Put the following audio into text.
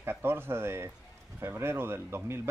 14 de febrero del 2020.